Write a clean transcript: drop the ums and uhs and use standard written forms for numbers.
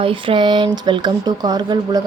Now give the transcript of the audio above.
Hi friends, welcome to கார்கள் உலகம்.